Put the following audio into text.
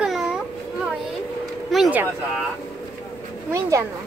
の？もういい？もういいんじゃん。もういいんじゃない？